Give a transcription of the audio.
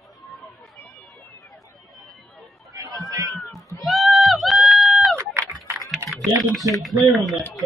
Devin St. Clair on that